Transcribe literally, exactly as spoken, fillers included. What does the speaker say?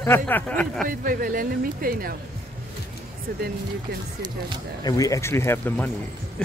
Wait, wait, wait, wait, wait, let me pay now. So then you can see that. Uh... And we actually have the money.